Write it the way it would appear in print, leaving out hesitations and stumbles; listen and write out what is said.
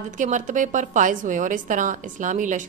के मर्तबे पर फाइज हुए और इस तरह इस्लामी लश्कर।